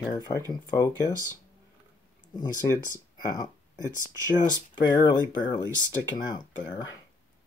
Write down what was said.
Here, if I can focus, you see it's just barely, barely sticking out there.